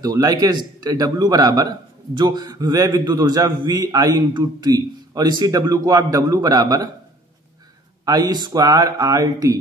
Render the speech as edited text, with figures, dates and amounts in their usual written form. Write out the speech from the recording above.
हो। Like W बराबर जो व्यय विद्युत ऊर्जा VI into T, और इसी W को आप W बराबर I square RT।